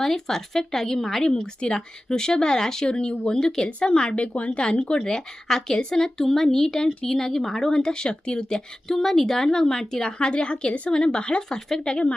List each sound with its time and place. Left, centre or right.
0.0 s a woman's voice: centre
4.2 s speech: left
5.0 s a woman's voice: centre